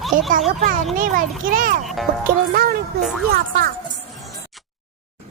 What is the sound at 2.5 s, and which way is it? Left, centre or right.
Speech, right.